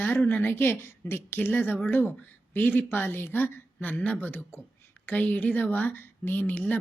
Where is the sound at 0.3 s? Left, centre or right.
Left.